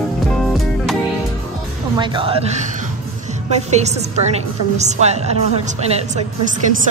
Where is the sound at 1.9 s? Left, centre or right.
Centre.